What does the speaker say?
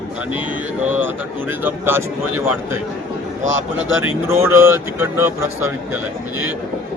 आणि आता टुरिझम कास्टमुळे जे वाढतंय, आपण आता रिंग रोड तिकडनं प्रस्तावित केला आहे, म्हणजे.